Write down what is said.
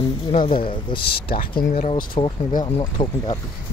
You know the stacking that I was talking about? I'm not talking about